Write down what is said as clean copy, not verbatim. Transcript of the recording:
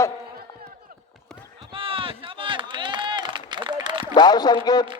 धाव संख्येत.